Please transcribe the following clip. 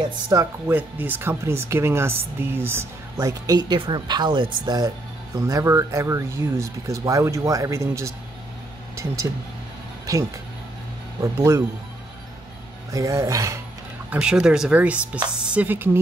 Get stuck with these companies giving us these like 8 different palettes that you'll never ever use, because why would you want everything just tinted pink or blue? Like, I'm sure there's a very specific